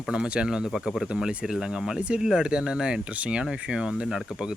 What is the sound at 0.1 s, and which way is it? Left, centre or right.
Speech, centre.